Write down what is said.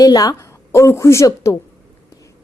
ला ओळखू शकतो.